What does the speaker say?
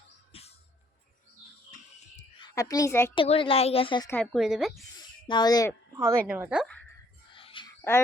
আর please একটা করে like আর subscribe করে দেবে, নাহলে হবে না মতো। আর।